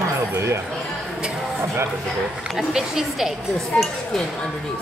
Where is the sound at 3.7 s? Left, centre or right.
Left.